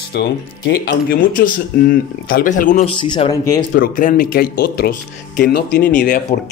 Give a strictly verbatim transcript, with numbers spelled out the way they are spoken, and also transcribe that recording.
Esto, que aunque muchos, tal vez algunos sí sabrán qué es, pero créanme que hay otros que no tienen idea por